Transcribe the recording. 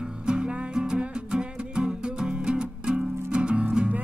Kleine Lenny Lou.